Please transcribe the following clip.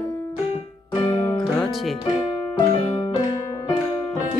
그렇지.